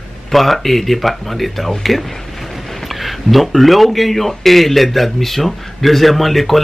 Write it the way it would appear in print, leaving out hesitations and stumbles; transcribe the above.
Pa Depatman Deta, ok? Donk, lè ou gen yon lèt d'admission, dezyèmman, lekòl.